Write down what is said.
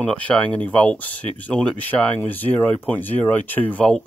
Not showing any volts. All it was showing was 0.02 volts.